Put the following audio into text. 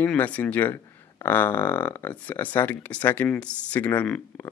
Messenger, second signal.